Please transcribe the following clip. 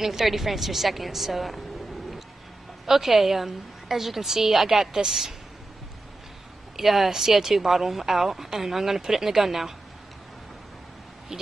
30 frames per second, so. Okay, as you can see, I got this CO2 bottle out, and I'm going to put it in the gun now.